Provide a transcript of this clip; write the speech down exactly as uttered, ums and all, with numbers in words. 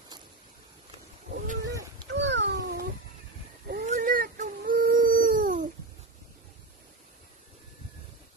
Ulit ko. Ulit ko.